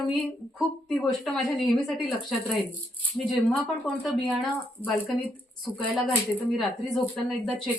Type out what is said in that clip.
मी खूप ती गोष्ट माझ्या नेहमीसाठी लक्षात राहिली. मी जेव्हा पण कोणतं बियाणं बाल्कनीत सुकायला घालते, तर मी रात्री झोपताना एकदा चेक.